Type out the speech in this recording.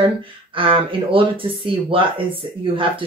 In order to see what is, you have to